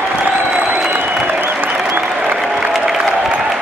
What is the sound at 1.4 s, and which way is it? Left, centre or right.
Applause, right.